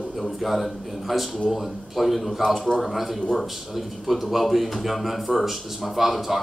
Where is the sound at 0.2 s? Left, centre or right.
Centre.